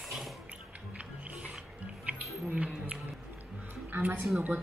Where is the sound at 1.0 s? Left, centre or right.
Right.